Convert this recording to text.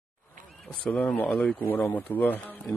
Ассаламу Ӏалайкум ва рахьматуллахӀ.